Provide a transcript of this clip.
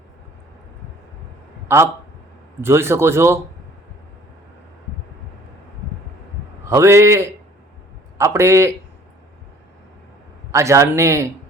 આપ જોઈ શકો છો. હવે આપણે આ ઝાડને